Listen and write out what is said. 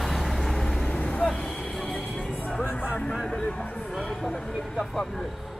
Mwen pa bèl epi.